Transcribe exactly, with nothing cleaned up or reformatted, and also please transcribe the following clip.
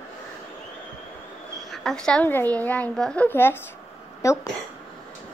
I sound like you're lying, but who cares? Nope.